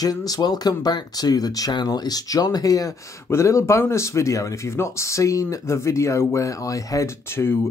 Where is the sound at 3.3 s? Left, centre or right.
Left.